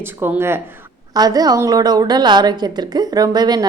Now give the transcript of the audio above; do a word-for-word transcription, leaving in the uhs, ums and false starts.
வச்சுக்கோங்க. அது அவங்களோட உடல் ஆரோக்கியத்திற்கு ரொம்பவே.